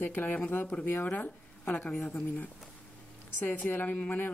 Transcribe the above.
Que le habíamos dado por vía oral a la cavidad abdominal. Se decide de la misma manera.